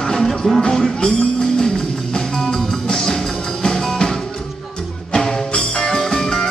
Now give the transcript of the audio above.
I know what it means.